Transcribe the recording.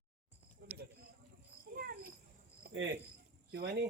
A Shivani.